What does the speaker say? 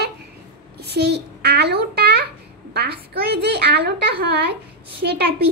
সেই আলোটা বাস্কয়ে যে আলোটা হয় সেটা।